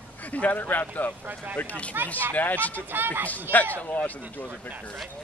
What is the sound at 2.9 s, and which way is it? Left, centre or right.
Speech, right.